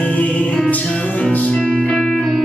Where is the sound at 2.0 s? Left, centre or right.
Centre.